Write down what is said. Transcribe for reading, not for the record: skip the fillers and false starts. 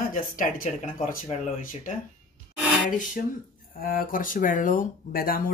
Just അടിച്ചെടുക്കണം, കുറച്ച് വെള്ളം ഒഴിച്ചിട്ട്. റാഡിഷും കുറച്ച് വെള്ളവും ബദാമും.